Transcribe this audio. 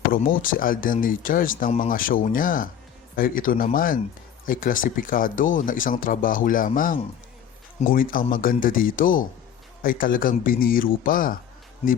Promote si Alden Richards ng mga show niya dahil ito naman ay klasipikado na isang trabaho lamang. Ngunit ang maganda dito ay talagang biniro pa ni